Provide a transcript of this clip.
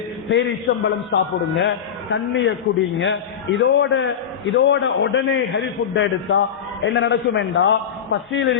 பேரிச்சம்பழம் சாப்பிடுங்க, தண்ணிய குடிங்க. இதோட உடனே ஹெவி ஃபுட் எடுத்தா என்ன நடக்கும் என்றா, பசியில்.